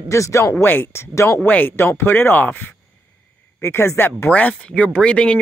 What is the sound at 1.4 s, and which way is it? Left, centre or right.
Speech, left.